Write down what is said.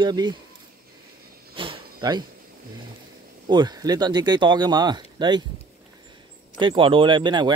Em đi. Đấy. Ui, lên tận trên cây to kia mà. Đây. Cây quả đồi này bên này của.